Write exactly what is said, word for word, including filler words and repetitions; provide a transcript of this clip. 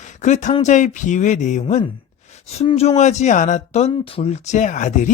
그 탕자의 비유의 내용은 순종하지 않았던 둘째 아들이